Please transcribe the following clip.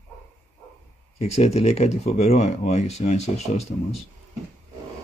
Και ξέρετε, λέει κάτι φοβερό ο Άγιος Ιωάννης ο Χρυσόστομος.